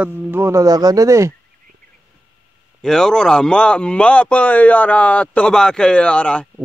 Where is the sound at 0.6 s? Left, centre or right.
Right.